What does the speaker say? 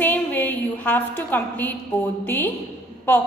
Same way you have to complete both the boxes.